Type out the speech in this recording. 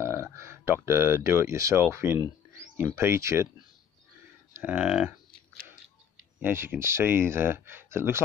Dr. Do-It-Yourself in Phichit. As you can see, it looks